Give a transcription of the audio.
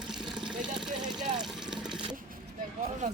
এইটা।